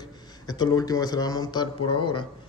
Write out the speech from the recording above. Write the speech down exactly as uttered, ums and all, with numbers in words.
Esto es lo último que se le va a montar por ahora.